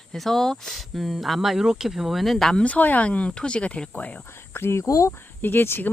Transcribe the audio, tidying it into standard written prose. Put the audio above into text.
그래서 아마 이렇게 보면은 남서향 토지가 될 거예요. 그리고 이게 지금